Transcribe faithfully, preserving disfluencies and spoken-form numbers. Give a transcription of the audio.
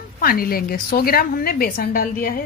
पानी लेंगे। सौ ग्राम हमने बेसन डाल दिया है।